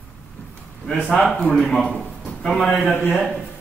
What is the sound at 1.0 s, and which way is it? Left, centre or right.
A man's voice, centre.